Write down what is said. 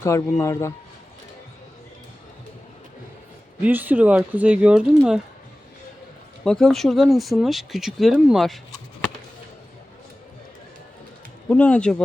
Kar bunlardan. Bir sürü var Kuzey, gördün mü? Bakalım şuradan ısınmış. Küçükleri mi var? Bu ne acaba?